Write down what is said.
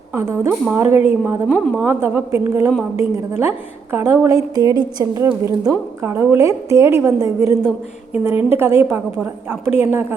அதாவது மார்கழி மாதமும் மாதவ பெண்களும் அப்படிங்கிறதுல கடவுளை தேடி சென்ற விருந்தும் கடவுளே தேடி வந்த விருந்தும், இந்த ரெண்டு கதையை பார்க்க போகிறோம். அப்படி என்ன கதை?